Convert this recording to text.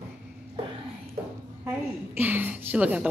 Hey. She looking at the